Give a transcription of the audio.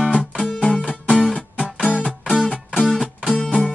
(no speech)